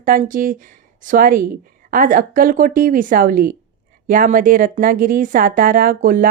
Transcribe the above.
स्वारी आज अक्कलकोटी विसावली. यामध्ये रत्नागिरी, सातारा, कोल्हापूर.